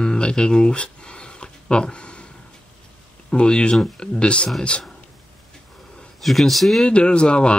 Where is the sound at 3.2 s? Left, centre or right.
Centre.